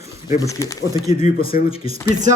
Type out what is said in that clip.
Рибочки, отакі дві посилочки. Спеціально.